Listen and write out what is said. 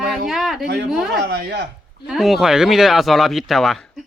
ย่าได้ เขาจะพูดว่าอะไรย่า หมู่ข่อยก็มีแต่อสรพิษแต่ว่า